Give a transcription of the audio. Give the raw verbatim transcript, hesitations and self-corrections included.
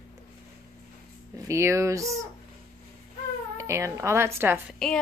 Views and all that stuff. And